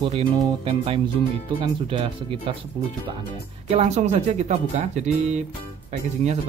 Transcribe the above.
Reno 10 times zoom itu kan sudah sekitar 10 jutaan ya. Oke, langsung saja kita buka. Jadi packagingnya seperti